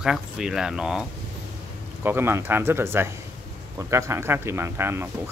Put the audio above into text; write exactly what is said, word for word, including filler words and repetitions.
Khác vì là nó có cái màng than rất là dày, còn các hãng khác thì màng than nó cũng.